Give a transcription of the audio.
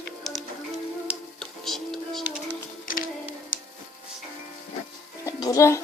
동시. 물을.